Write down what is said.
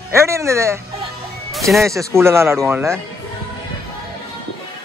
எப்படி இருந்தது? சின்ன வயசு ஸ்கூல்லலாம் விளாடுவோம்ல.